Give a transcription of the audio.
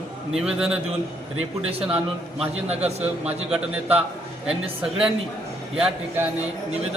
निवेदनं देऊन, रेप्युटेशन आणून, माजी नगरसेवक, माजी गटनेता यांनी सगळ्यांनी या ठिकाणी निवेदन.